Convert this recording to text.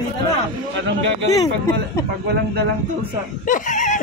Anong gagawin pag walang dalang tusa?